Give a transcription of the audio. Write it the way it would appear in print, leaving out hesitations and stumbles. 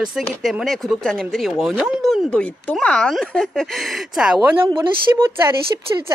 쓰기 때문에 구독자님들이 원형분도 있더만. 자, 원형분은 15짜리, 17짜리.